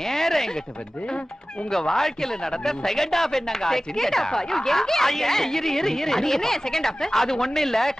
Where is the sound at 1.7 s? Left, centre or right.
Centre.